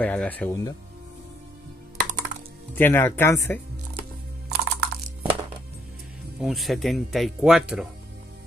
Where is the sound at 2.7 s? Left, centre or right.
Centre.